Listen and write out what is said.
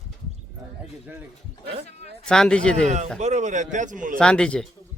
चांदीचे देव आहेत का? बरोबर आहे, त्याचमुळे. चांदीचे.